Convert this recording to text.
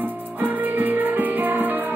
(no speech)